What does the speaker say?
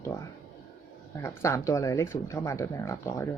ตัว นะครับ3ตัวเลยเลข0เข้ามาตำแหน่งหลักร้อยด้วย